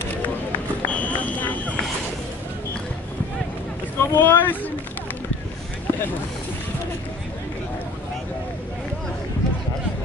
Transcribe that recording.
Let's go, boys!